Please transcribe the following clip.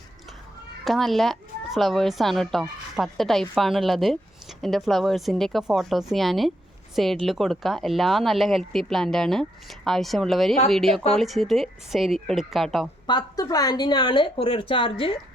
ഒക്കെ നല്ല ഫ്ലവേഴ്സാണ് കേട്ടോ. 10 ടൈപ്പാണുള്ളത്. എന്റെ ഫ്ലവേഴ്സിന്റെയൊക്കെ ഫോട്ടോസ് ഞാൻ സൈഡിൽ കൊടുക്കാം. എല്ലാം നല്ല ഹെൽത്തി പ്ലാന്റാണ്. ആവശ്യമുള്ളവർ വീഡിയോ കോൾ ചെയ്തിട്ട് ശരി എടുക്കാം കേട്ടോ. 10 പ്ലാന്റിനാണ് കൊറിയർ ചാർജ്.